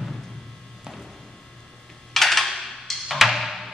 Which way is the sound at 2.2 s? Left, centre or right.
Centre.